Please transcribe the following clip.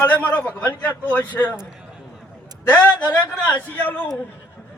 મારો ભગવાન કહેતો હોય છે તે દરેકને હસી આલું.